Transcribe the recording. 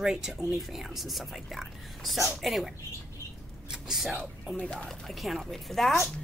Straight to OnlyFans and stuff like that. So anyway, so, oh my God, I cannot wait for that.